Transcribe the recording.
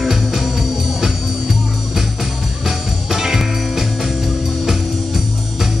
(no speech)